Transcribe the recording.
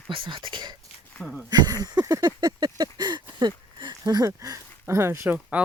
Посадки. Ага, що? А.